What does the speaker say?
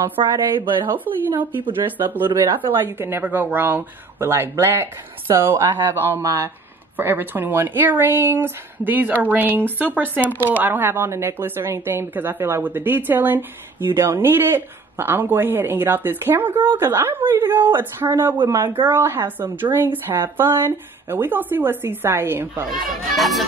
On Friday, but hopefully, you know, people dressed up a little bit. I feel like you can never go wrong with like black. So I have on my Forever 21 earrings. These are rings, super simple. I don't have on the necklace or anything because I feel like with the detailing, you don't need it. But I'm gonna go ahead and get off this camera, girl, because I'm ready to go turn up with my girl, have some drinks, have fun, and we gonna see what Seaside info. So.